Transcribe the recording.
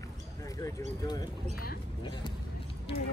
Very good, you enjoy it? Yeah.